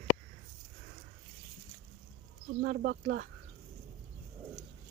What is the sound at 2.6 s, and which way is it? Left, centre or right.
Speech, right.